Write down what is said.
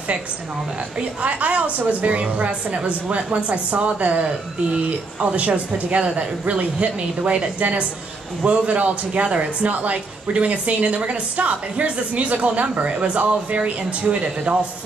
Fixed and all that. I also was very impressed, and it was once I saw all the shows put together that it really hit me, the way that Dennis wove it all together. It's not like we're doing a scene and then we're going to stop and here's this musical number. It was all very intuitive. It all